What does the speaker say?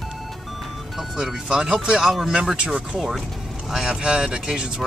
Hopefully it'll be fun. Hopefully I'll remember to record. I have had occasions where